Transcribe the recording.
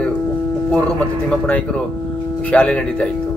ಉಪ್ಪೂರು ಮತ್ತು ತಿಮ್ಮಪ್ಪ ನಾಯಕರು ಶಾಲೆ ನಡೀತಾ ಇತ್ತು.